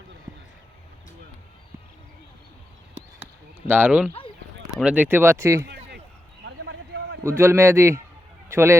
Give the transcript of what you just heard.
দারুণ, আমরা দেখতে পাচ্ছি উজ্জ্বল মেহেদি চলে।